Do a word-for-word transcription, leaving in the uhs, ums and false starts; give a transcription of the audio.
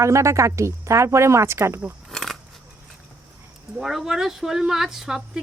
আগনাটা কাটি, তারপরে মাছ কাটবো। বড় বড় শোল মাছ সব থেকে।